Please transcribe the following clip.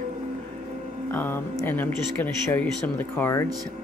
And I'm just going to show you some of the cards.